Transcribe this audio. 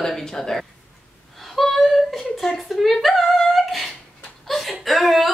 Of each other. Oh, he texted me back. Ooh.